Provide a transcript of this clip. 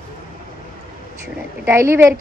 చూడండి, డైలీ వేర్కి.